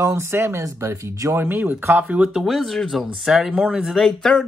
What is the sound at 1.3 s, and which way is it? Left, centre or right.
Speech, right.